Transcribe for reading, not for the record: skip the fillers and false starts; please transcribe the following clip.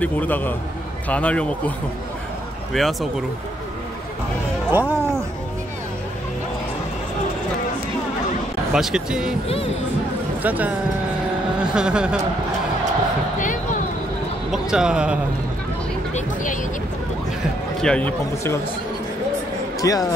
고르다가 다 날려먹고 외야석으로. 와, 맛있겠지? 짜잔. 대박. 먹자. 내 기아 유니폼도 찍어. 기아 유니폼도 찍어줘. 기아.